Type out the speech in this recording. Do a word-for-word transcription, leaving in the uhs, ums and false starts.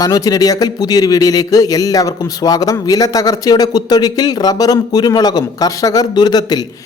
മനോജ് നെടിയാക്കൽ. പുതിയൊരു വീഡിയോയിലേക്ക് എല്ലാവർക്കും സ്വാഗതം. വില തകർച്ചയുടെ കുത്തൊഴുക്കിൽ റബ്ബറും കുരുമുളകും, കർഷകർ ദുരിതത്തിൽ.